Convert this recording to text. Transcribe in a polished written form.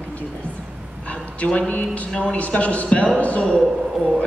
Can do this. Do I need to know any special spells or